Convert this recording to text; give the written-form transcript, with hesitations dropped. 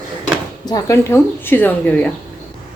झाकण ठेवून शिजवून घेऊया.